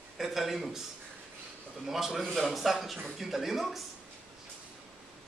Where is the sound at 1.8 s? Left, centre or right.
Centre.